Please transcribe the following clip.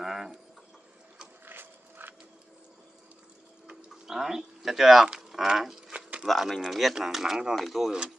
Đấy, chất chơi không? Đấy. Vợ mình mà biết là mắng cho thì thôi rồi.